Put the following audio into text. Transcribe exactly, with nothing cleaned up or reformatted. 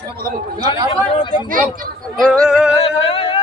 ওই, ওই, ওই, ওই।